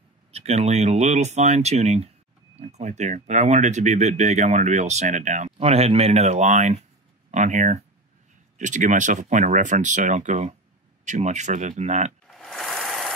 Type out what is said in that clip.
It's going to need a little fine tuning. Not quite there, but I wanted it to be a bit big. I wanted to be able to sand it down. I went ahead and made another line on here just to give myself a point of reference so I don't go too much further than that.